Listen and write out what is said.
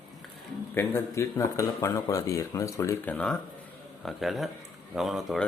பெண்கள் தீட்டு நாட்களில் பண்ணக்கூடாது, ஏற்கனவே சொல்லியிருக்கேன்னா. ஆகையால் கவனத்தோடு.